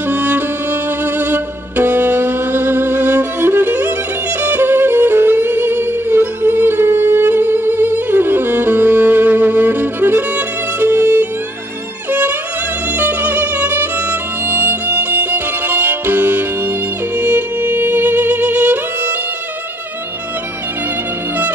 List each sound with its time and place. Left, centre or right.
0.0 s music: right